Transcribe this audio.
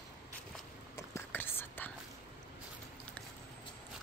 Такая красота.